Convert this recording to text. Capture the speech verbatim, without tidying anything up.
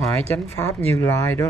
Hoại chánh pháp Như Lai đó.